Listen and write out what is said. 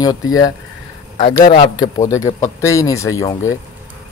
होती है। अगर आपके पौधे के पत्ते ही नहीं सही होंगे।